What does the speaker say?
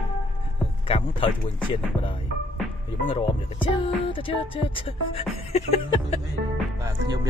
កម្មត្រូវជួយជាតិនឹងបណ្ដោយយំនឹងរំយកជើជើជើបាទខ្ញុំ។